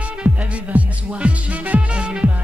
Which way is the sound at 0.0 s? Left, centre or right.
Right.